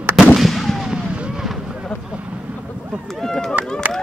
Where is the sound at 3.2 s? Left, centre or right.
Centre.